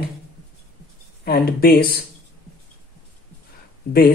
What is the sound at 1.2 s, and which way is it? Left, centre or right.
Speech, left.